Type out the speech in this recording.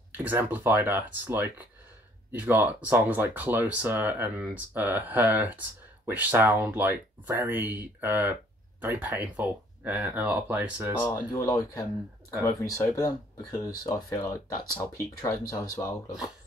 Exemplify that. Like, you've got songs like Closer and Hurt, which sound like very, very painful in a lot of places. Oh, and you're like Come Over and Sober then, because I feel like that's how Pete portrays himself as well. Like,